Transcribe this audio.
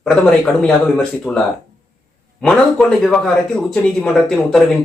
பிரதமரை கடுமையாக விமர்சித்துள்ளார். மணல் கொள்ளை விவகாரத்தில் உச்சநீதிமன்றத்தின் உத்தரவின்